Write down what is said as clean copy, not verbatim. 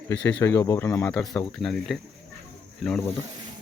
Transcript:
ವಿಶೇಷವಾಗಿ ಒಬ್ಬೊಬ್ಬರನ್ನ ಮಾತಾಡಿಸ್ತಾ ಹೋಗ್ತೀನಿ ನಾನು ಇಲ್ಲಿ. ಇಲ್ಲಿ ನೋಡ್ಬೋದು.